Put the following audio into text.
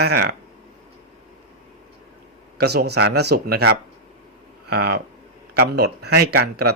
กระทรวงสาธารณสุขนะครับ กำหนดให้การกระ